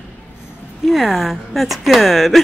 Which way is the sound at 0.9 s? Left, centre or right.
Centre.